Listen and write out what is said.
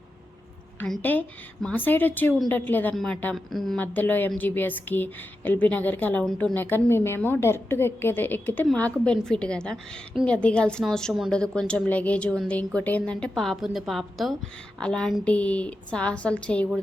అంటే మా సైడ్ వచ్చి ఉండట్లేదు అనమాట. మధ్యలో ఎంజీబీఎస్కి, ఎల్బీ నగర్కి అలా ఉంటున్నాయి. కానీ మేమేమో డైరెక్ట్గా ఎక్కితే మాకు బెనిఫిట్ కదా, ఇంకా దిగాల్సిన అవసరం ఉండదు. కొంచెం లగేజ్ ఉంది, ఇంకోటి ఏంటంటే పాప ఉంది, పాపతో అలాంటి సాహసాలు చేయకూడదు.